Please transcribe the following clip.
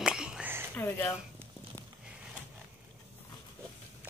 There we go.